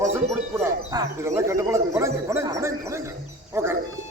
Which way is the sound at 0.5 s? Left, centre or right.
Centre.